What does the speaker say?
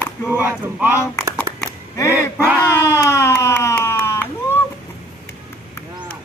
Dua jempol. Hebat.